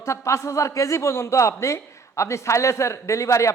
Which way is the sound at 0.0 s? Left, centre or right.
Left.